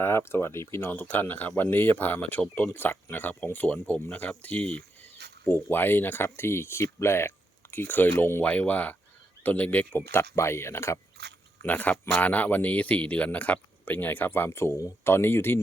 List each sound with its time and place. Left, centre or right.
0.0 s speech: left
0.9 s speech: left
5.5 s speech: left
11.6 s speech: left